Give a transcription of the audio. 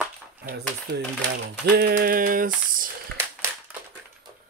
Has this thing battle this.